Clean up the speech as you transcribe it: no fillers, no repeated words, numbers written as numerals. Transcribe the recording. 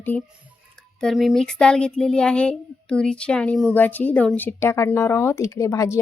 तर मी मिक्स डाळ घेतलेली आहे, तुरीची आणि मुगाची. 2 शिट्ट्या काढणार आहोत. इकडे भाजी.